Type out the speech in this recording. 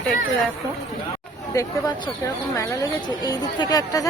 একটু দেখো, দেখতে পাচ্ছ কিরকম মেলা লেগেছে। এই দিক থেকে একটা।